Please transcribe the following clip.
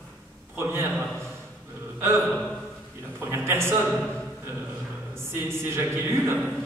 Première œuvre et la première personne, c'est Jacques Ellul.